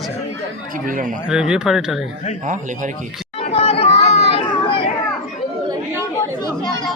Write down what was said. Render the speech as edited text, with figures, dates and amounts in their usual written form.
কি বুঝলাম না। রেফারিটারে। হ্যাঁ, লেফারি কি?